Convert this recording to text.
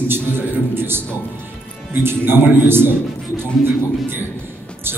지도자 여러분께서도 우리 경남을 위해서 우리 도민들과 함께.